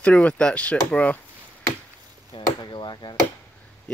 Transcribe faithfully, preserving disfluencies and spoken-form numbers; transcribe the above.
Through with that shit, bro. Can I take a whack at it?